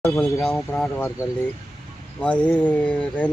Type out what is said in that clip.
గ్రామం ప్రాణవారిపల్లి మాది.